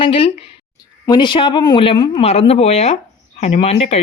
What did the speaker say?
ആണെങ്കിൽ മുനിശാപം മൂലം മറന്നുപോയ ഹനുമാന്റെ.